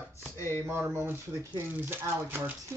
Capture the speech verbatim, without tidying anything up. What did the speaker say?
A Modern Moments for the Kings, Alec Martinez.